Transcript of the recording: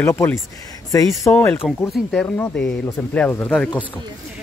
Angelópolis. Se hizo el concurso interno de los empleados, ¿verdad? De Costco.